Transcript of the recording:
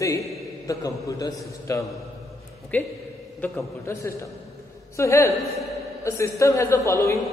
Say the computer system. Okay, the computer system. So hence a system has the following.